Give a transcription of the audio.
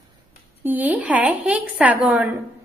ये है हेक्सागोन।